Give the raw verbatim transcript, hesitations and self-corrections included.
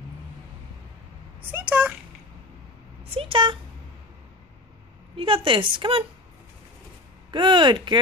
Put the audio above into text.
Sita. Sita. You got this. Come on. Good girl.